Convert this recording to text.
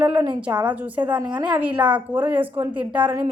నేను చాలా చూసేదాన్ని, కానీ అవి ఇలా కూర చేసుకొని తింటారని.